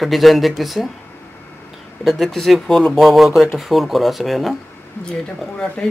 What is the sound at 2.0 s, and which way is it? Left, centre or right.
Speech, centre.